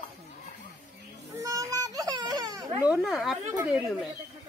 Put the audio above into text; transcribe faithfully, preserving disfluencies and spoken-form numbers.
लो ना, आपको दे रही हूँ मैं।